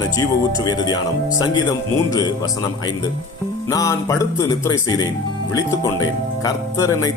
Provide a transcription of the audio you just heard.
ஜீவ ஊற்று வேத தியானம். சங்கீதம் 3 வசனம் 5. நான் படுத்து நித்திரை செய்தேன், விழித்துக் கொண்டேன், கர்த்தர் என்னை